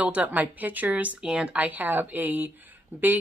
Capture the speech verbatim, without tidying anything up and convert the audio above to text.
Filled up my pictures, and I have a big